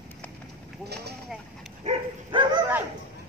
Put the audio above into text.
Đây.